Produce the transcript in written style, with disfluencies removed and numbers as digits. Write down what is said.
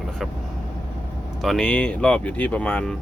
นะครับ ตอนนี้รอบอยู่ที่ประมาณ